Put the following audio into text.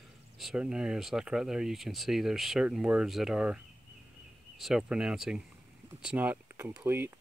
Certain areas, like right there, you can see there's certain words that are self-pronouncing. It's not complete.